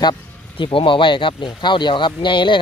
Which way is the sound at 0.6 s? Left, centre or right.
Left.